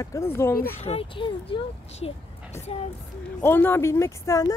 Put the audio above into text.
Dakikanız dolmuştu. Herkes diyor ki sensin. Onlar bilmek isteyenler.